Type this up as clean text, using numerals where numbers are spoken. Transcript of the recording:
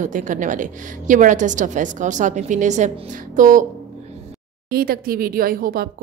होते हैं करने वाले। ये बड़ा अच्छा स्टफ़ है इसका और साथ में फिनिश है। तो यही तक थी video. I hope आपको।